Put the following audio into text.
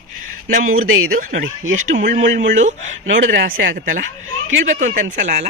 ನಮ್ಮ ಊರ್ದೇ ಇದು ನೋಡಿ, ಎಷ್ಟು ಮುಳ್ಳು ಮುಳ್ಳು ಮುಳ್ಳು ನೋಡಿದ್ರೆ ಆಸೆ ಆಗುತ್ತಲ್ಲ, ಕೀಳ್ಬೇಕು ಅಂತ ಅನ್ಸಲ್ಲ ಅಲ್ಲ.